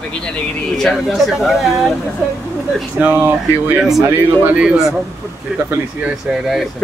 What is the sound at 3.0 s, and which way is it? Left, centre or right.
Speech, right.